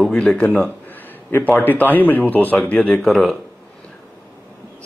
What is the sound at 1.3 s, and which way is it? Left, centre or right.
Speech, left.